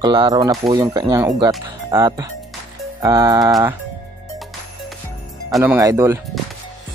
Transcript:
Klaro na po yung kanyang ugat at ano mga idol.